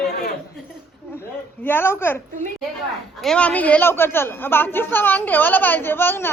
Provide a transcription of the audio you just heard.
या लवकर. ए मामी, घे लवकर, चल. बाकीचा मान ठेवायला पाहिजे बघ ना.